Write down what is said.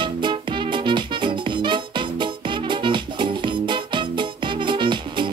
(no speech)